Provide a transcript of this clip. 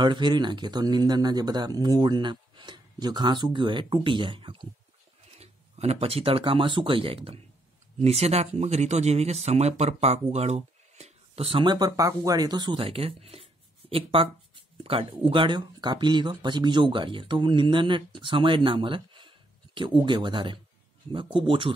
હળ ફેરવી નાખીએ તો નીંદણના જે બધા મૂળના જે ઘાસ ઉગ્યું હોય એ તૂટી જાય આખું અને પછી તડકામાં સુકાઈ જાય એકદમ. નિષેધાત્મક રીતો જેવી કે સમય પર પાક ઉગાડવો. તો સમય પર પાક ઉગાડીએ તો શું થાય કે એક પાક ઉગાડ્યો, કાપી લીધો, પછી બીજો ઉગાડીએ તો નીંદણને સમય જ ના મળે કે ઉગે વધારે, ખૂબ ઓછું.